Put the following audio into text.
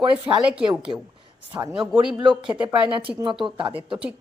করে ফেলে কেউ কেউ। স্থানীয় গরিব লোক খেতে পায় না ঠিকমতো, তাদের তো ঠিক।